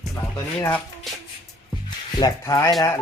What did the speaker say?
หลังตัวนี้นะครับ rack ท้ายนะ